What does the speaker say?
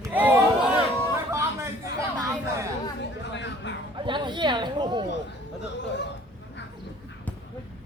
ไม่พร้อมเลย ไม่พร้อมเลย ยัดเหี้ยโอ้โห